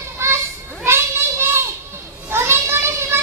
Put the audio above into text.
पास friend नहीं है, तो मैं थोड़े से।